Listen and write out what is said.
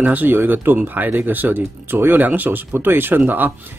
它是有一个盾牌的一个设计，左右两手是不对称的啊。